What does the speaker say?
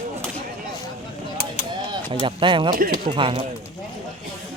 ขยับแต้มครับชิดภูพานครับ